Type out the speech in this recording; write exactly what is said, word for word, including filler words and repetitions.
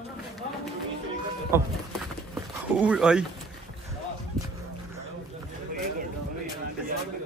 Oh. Uy, ay.